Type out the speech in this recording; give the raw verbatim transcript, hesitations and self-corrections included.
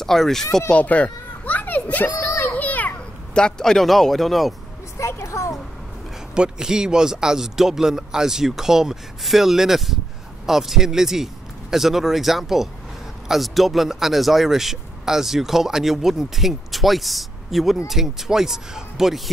Irish football player. What is this doing here? That, I don't know, I don't know. Just take it home. But he was as Dublin as you come. Phil Lynott of Thin Lizzy is another example. As Dublin and as Irish as you come, and you wouldn't think twice. You wouldn't think twice. But he